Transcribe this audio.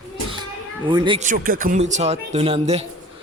Bu inek çok yakın bir saat dönemde.